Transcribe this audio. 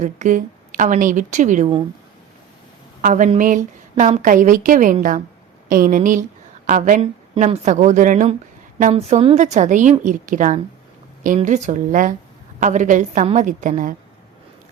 அவனை விற்று விடுவோம். அவன் மேல் நாம் கை வைக்க வேண்டாம். ஏனெனில் அவன் நம் சகோதரனும் நம் சொந்த சதையும் இருக்கிறான் என்று சொல்ல அவர்கள் சம்மதித்தனர்.